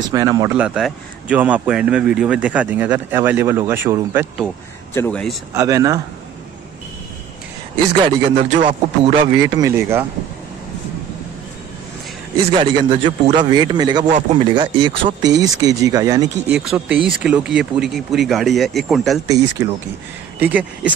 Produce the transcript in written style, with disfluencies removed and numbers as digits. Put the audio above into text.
इसमें है ना मॉडल आता है जो हम आपको एंड में वीडियो में दिखा देंगे अगर अवेलेबल होगा शोरूम पे तो। चलो गाइस, अब है ना इस गाड़ी के अंदर जो आपको पूरा वेट मिलेगा, इस गाड़ी के अंदर जो पूरा वेट मिलेगा वो आपको मिलेगा 123 केजी का, यानी कि 123 किलो की ये पूरी की पूरी गाड़ी है, 1 क्विंटल 23 किलो की, ठीक है। इस